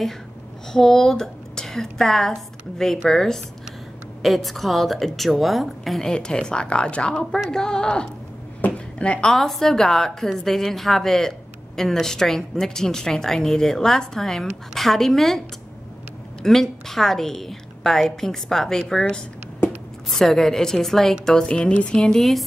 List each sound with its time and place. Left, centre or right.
0.7 s a woman's voice: centre
7.3 s a woman's voice: centre
7.6 s a woman's voice: centre
8.5 s a sound: left
9.3 s a woman's voice: centre
16.4 s a woman's voice: centre
20.1 s a woman's voice: centre
21.5 s a woman's voice: centre